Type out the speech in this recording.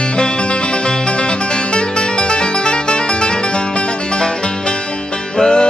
(no speech)